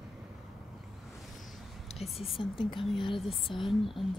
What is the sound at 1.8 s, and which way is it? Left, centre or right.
Whispering, left.